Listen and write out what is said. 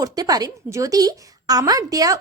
করতে পারেন যদি আমার দেয়া।